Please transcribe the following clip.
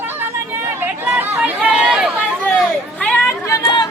न्याय भेटलाच पाहिजे. हयात जनक.